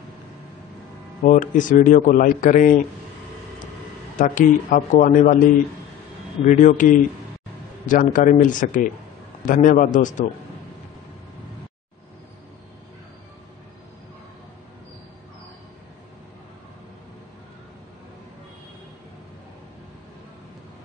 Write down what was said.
और इस वीडियो को लाइक करें ताकि आपको आने वाली वीडियो की जानकारी मिल सके। धन्यवाद दोस्तों।